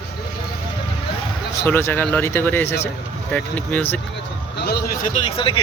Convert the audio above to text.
16 চাকার লরিতে করে এসেছে টাইটানিক মিউজিক।